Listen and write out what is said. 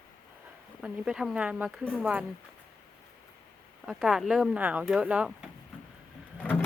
วันนี้ไปทำงานมาครึ่งวัน อากาศเริ่มหนาวเยอะแล้ว